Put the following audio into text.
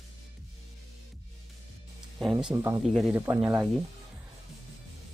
Ya, ini simpang 3 di depannya lagi.